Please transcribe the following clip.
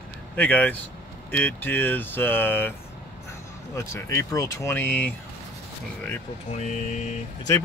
Hey guys, it is, let's see, April 20, what is it, April 20, it's April.